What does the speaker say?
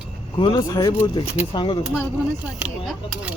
घोणस आहे बहुतेक, हे सांगत होते. तुम्हाला घोणस वाटते का?